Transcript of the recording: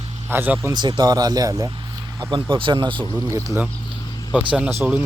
आज आपण शेतावर आल्या आल्या आपण पक्ष्यांना सोडून घेतलं. पक्ष्यांना सोडून.